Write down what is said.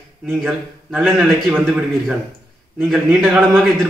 நீங்கள் நல்ல நிலைக்கு வந்து விடுவீர்கள். நீங்கள் நீண்ட காலமாக.